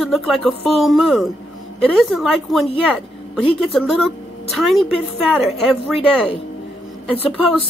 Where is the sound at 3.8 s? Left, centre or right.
Centre.